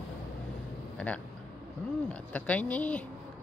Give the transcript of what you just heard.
あら、うん、あったかいね。